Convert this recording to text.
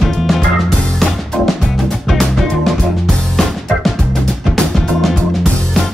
(no speech)